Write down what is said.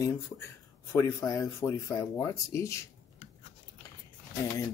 45 watts each. And